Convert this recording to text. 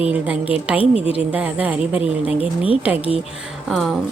ಇಲ್ದಂಗೆ, ಟೈಮ್ ಇದರಿಂದ ಯಾವುದೇ ಅರಿಬರಿ ಇಲ್ದಂಗೆ ನೀಟಾಗಿ.